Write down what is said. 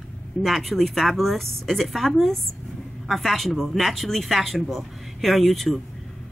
Naturally Fabulous. Is it Fabulous? Or Fashionable? Naturally Fashionable here on YouTube.